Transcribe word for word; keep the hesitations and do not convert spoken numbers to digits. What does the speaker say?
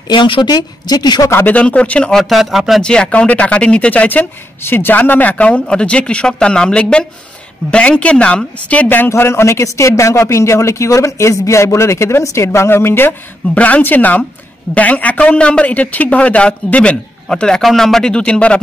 এই অংশটি যে কৃষক আবেদন করছেন, অর্থাৎ আপনার যে অ্যাকাউন্টে টাকাটি নিতে চাইছেন সে যার নামে অ্যাকাউন্ট, অর্থাৎ যে কৃষক তার নাম লিখবেন। ব্যাংকের নাম স্টেট ব্যাংক, ধরেন অনেকে state bank of India হলে কি করবেন, এসবিআই বলে রেখে দেবেন, state bank of India. ব্রাঞ্চের নাম, bank account number এটা ঠিকভাবে দেওয়া দেবেন, অর্থাৎ অ্যাকাউন্ট নাম্বারটি দু তিনবার।